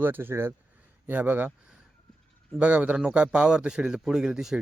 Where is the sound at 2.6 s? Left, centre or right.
Right.